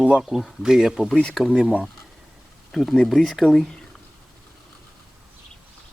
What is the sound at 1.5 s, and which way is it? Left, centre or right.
Speech, centre.